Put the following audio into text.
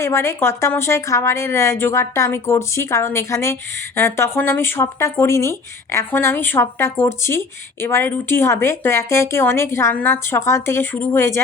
এবারে কর্তামশাই খাবারের জোগাড়টা আমি করছি, কারণ এখানে তখন আমি সবটা করিনি, এখন আমি সবটা করছি। এবারে রুটি হবে, তো একে একে অনেক রান্না সকাল থেকে শুরু হয়ে যায়।